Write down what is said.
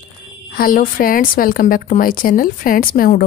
Hello friends, welcome back to my channel. Friends, मैं हूं।